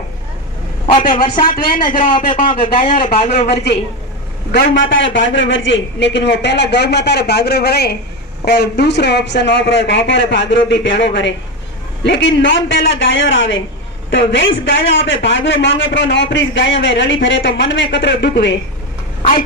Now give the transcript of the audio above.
ओपे बरसात वे ने जरा ओपे को के गायों रे भाग रो वरजे, गौ माता रे भाग रो वरजे, लेकिन वो पहला गौ माता रे भाग रो वरे और दूसरो ऑप्शन ओपरो आपो रे भाग रो भी भेळो वरे, लेकिन नोम पहला गायों रो आवे। तो वेस गायों आपे भाग रो मांगे परो ने ओपरी गायों वे रली फरे तो मन में कतरो दुख वे। आज।